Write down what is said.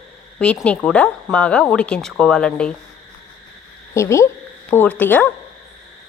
వీటిని కూడా బాగా ఉడికించుకోవాలండి. ఇవి పూర్తిగా.